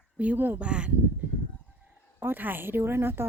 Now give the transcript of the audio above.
วิวหมู่บ้าน อ้อถ่ายให้ดูแล้วเนาะตอน